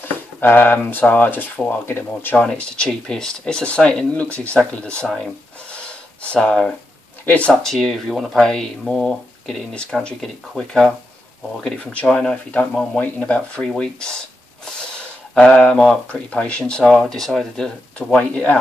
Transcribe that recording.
So I just thought I'll get it more China. It's the cheapest. It's the same. It looks exactly the same. So it's up to you if you want to pay more, get it in this country, get it quicker, or get it from China if you don't mind waiting about 3 weeks. I'm pretty patient, so I decided to wait it out.